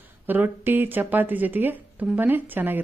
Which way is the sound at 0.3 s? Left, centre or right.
Right.